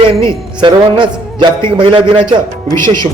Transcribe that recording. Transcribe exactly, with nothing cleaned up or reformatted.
यांनी सर्वांनाच जागतिक महिला दिनाच्या विशेष.